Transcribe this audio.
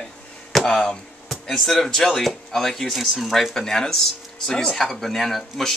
Instead of jelly, I like using some ripe bananas. So use half a banana, mush.